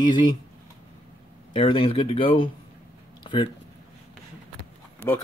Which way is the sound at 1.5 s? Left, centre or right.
Left.